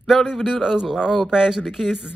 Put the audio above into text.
Don't even do those long, passionate kisses.